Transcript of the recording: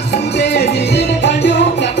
दे.